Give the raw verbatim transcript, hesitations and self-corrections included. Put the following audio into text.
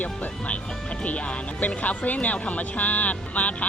เปิดใหม่ของพัทยานะ เป็นคาเฟ่แนวธรรมชาติมาท